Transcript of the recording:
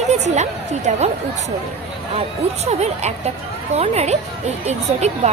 গেছিলাম টিটাগড় উৎসবে, আর উৎসবের একটা কর্নারে এই এক্সোটিক।